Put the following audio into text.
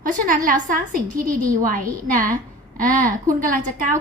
เพราะฉะนั้นแล้วสร้างสิ่งที่ดีๆไว้นะคุณกำลังจะก้าว